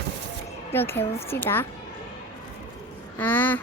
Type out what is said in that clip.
이렇게 해봅시다. 아.